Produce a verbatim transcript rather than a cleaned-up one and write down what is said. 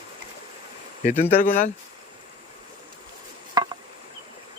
इथून तर कुणाल.